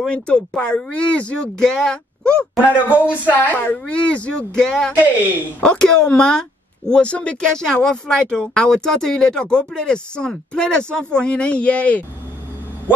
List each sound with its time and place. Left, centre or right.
0.0 s speech: centre
2.6 s speech: centre
3.0 s speech: left